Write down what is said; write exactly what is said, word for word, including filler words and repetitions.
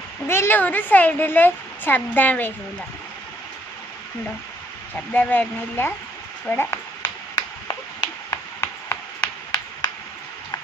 ഇതിൽ ഒരു സൈഡിൽ ശബ്ദം വരൂല. ഉണ്ടോ? ശബ്ദം വരുന്നില്ല ഇവിടെ.